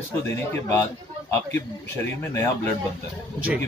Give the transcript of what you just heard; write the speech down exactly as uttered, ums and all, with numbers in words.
इसको देने के बाद आपके शरीर में नया ब्लड बनता है जो कि।